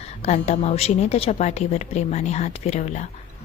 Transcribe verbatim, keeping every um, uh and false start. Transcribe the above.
कांता मावशीने त्याच्या पाठीवर प्रेमाने हात फिरवला.